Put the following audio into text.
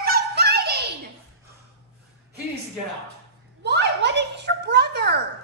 Fighting! He needs to get out. Why? What is your brother?